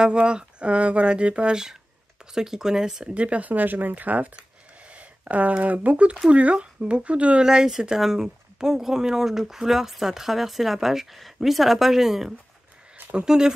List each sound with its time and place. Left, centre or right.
0.0 s speech: centre
3.2 s speech: right
7.4 s speech: centre